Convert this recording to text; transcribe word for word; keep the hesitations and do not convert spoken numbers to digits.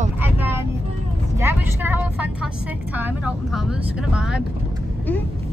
And then, yeah, we're just gonna have a fantastic time in Alton Towers. Gonna vibe. Mm-hmm.